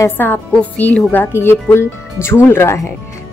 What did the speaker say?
ऐसा आपको फील होगा कि ये पुल झूल रहा है।